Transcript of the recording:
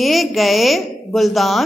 दिए गए गुलदान।